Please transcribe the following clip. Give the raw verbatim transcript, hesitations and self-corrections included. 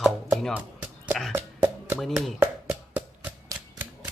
เขาพี่น้องอ่ะ เมื่อนี้